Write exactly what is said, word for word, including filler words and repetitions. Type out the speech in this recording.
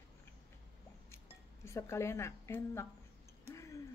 Resep kalian enak, enak.